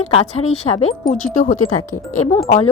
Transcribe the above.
কাছারি হিসাবে পূজিত হতে থাকে এবং।